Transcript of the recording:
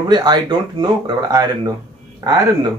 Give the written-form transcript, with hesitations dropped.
বলি I don't know, ওরা বলে I don't know, I don't know.